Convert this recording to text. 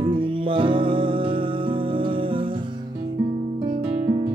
Rumah.